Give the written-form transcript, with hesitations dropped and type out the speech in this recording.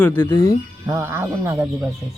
দিদি। হ্যাঁ, আগুন নাগা দিবার।